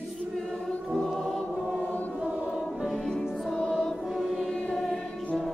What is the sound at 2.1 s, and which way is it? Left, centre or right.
Choir, right.